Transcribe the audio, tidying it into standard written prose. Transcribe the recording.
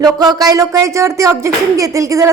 काही लोक याच्यावरती ऑब्जेक्शन घेतील की जरा.